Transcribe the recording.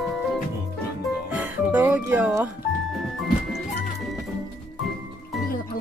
너무 귀여워.